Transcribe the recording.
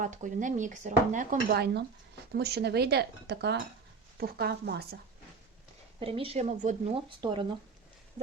Не міксером, не комбайном, тому що не вийде така пухка маса. Перемішуємо в одну сторону.